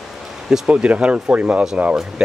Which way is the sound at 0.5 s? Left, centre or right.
Centre.